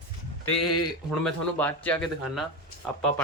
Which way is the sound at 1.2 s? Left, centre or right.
Centre.